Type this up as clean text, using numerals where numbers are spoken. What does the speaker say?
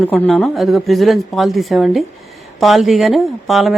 అనుకుంటున్నాను. అదిగో ఫ్రిడ్జ్లోంచి పాలు తీసామండి. పాలు తీయగానే పాల